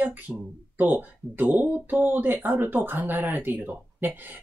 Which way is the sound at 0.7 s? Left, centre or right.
Right.